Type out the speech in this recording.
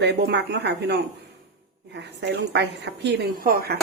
ใดบ่มักเนาะค่ะพี่น้อง นี่ค่ะ ใส่ลงไปทัพพีหนึ่งพอค่ะ